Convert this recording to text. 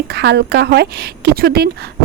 হালকা হয়। কিছুদিন।